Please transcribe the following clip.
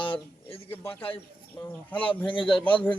আর এদিকে বাঁকায় হানা ভেঙে যায়, বাঁধ ভেঙে।